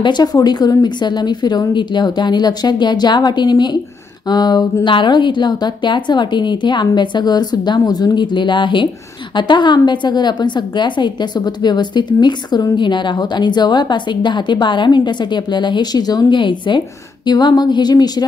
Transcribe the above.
आंब्याच्या फोडी करून मिक्सरला मी फिरवून घेतल्या होत्या आणि लक्षात घ्या, ज्या वाटीने मी नारळ घेतला होता त्याच वाटीने इथे आंब्याचा गरसुद्धा मोजून घेतलेला आहे. आता हा आंब्याचा गर आपण सगळ्या साहित्यासोबत व्यवस्थित मिक्स करून घेणार आहोत आणि जवळपास एक 10 ते 12 मिनिटांसाठी आपल्याला हे शिजवून घ्यायचं आहे किंवा मग हे जे मिश्रण